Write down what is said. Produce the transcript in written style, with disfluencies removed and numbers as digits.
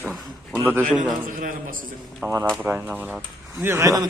Bunu da desene abi. Kaynananızı kırarım bak sizin. Aman abi kaynanamın abi. Niye kaynanın?